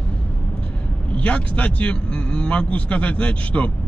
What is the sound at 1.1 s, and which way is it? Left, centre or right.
Speech, left.